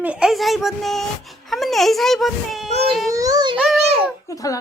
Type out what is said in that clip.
엘사 입었네. 할머니 엘사 입었네. 그거 달라.